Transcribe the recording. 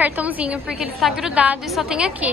Cartãozinho, porque ele tá grudado e só tem aqui.